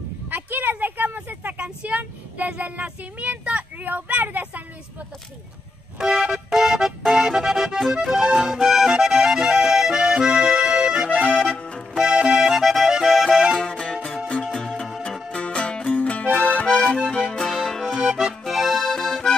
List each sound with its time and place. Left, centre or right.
0.3 s speech: right
5.9 s music: centre
11.5 s accordion: left
11.9 s accordion: centre
12.4 s music: centre
12.9 s accordion: centre
13.3 s music: centre
13.6 s music: centre
14.5 s music: centre
15.9 s music: left
16.3 s accordion: left
17.3 s music: centre
17.6 s accordion: centre
18.0 s accordion: centre